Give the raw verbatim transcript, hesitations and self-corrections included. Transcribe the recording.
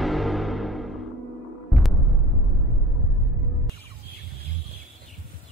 (no speech)